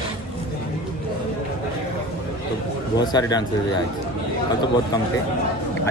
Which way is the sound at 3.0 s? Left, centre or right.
Centre.